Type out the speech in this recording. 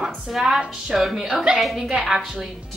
To that showed me, okay, I think I actually